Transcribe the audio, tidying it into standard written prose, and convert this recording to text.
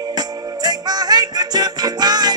Take my handkerchief and wipe.